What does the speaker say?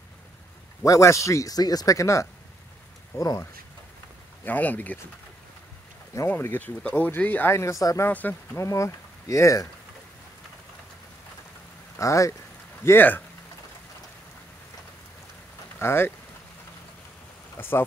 Wet West Street. See, it's picking up. Hold on. Y'all don't want me to get you. You don't want me to get you with the OG. I ain't gonna stop bouncing no more. Yeah. All right. Yeah. All right. That's South.